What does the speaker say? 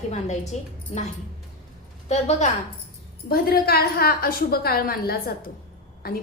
बांधायची नाही. तर बघा, भद्रकाळ हा अशुभ काळ मानला जातो आणि